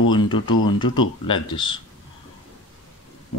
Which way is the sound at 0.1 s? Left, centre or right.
Centre.